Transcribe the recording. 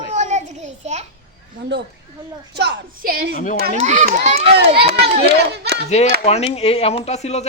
আমি ওয়ার্নিং দিছিলাম যে ওয়ার্নিং এই এমনটা ছিল যে।